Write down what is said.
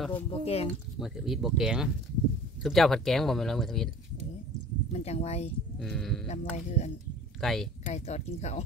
บ่แกง มื้อทำอิดบ่แกง ซุมเจ้าผัดแกงบ่แม่นเหรอมื้อทำอิด เออ มันจังไว ดำไวคืออัน ไก่ ไก่ตอดกินข้าว